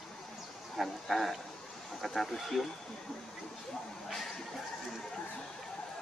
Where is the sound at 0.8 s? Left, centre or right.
Centre.